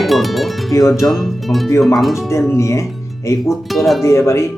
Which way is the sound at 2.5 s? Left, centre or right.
Left.